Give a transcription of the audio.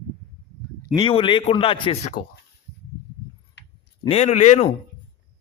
నీవు లేకుండా చేసుకో. నేను లేను.